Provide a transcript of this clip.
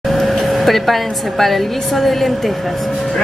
Prepárense para el guiso de lentejas.